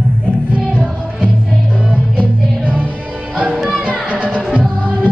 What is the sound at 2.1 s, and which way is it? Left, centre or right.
Music, left.